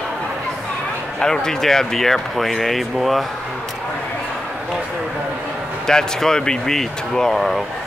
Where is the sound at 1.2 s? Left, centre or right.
Centre.